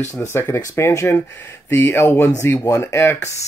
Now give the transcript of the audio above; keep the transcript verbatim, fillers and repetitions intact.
In the second expansion, the L one Z one X.